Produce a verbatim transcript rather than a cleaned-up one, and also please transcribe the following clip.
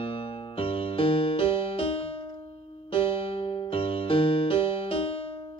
(no speech)